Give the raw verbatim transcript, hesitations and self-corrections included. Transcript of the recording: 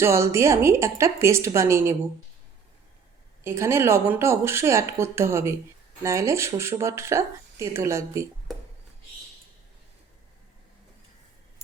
জল দিয়ে আমি একটা পেস্ট বানিয়ে নেব। এখানে লবণটা অবশ্যই অ্যাড করতে হবে, নাহলে সর্ষে বাটাটা তেতো লাগবে।